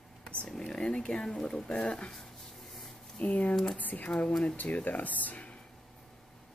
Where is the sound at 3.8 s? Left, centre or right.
Left.